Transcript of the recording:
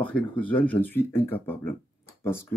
Par quelques-uns, j'en suis incapable. Parce que